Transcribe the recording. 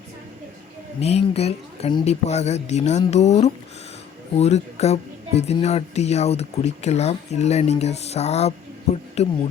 நீங்கள் கண்டிப்பாக தினந்தோறும் ஒரு கப் புதினா டீயாவது குடிக்கலாம். இல்லை நீங்கள் சாப்பிட்டு.